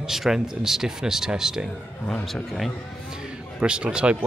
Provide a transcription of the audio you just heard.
Strength and stiffness testing. Right, okay. Bristol Type